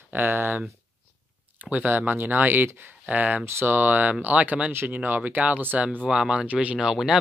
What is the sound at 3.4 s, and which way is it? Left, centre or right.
Speech, right.